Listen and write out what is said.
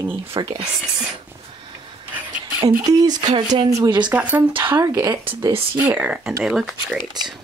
For guests. And these curtains we just got from Target this year, and they look great.